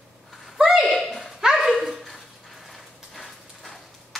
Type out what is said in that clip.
Freak! How'd you...